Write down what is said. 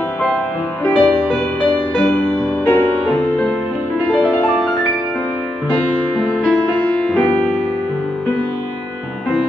(no speech)